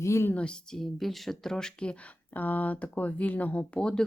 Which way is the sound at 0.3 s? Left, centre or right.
Centre.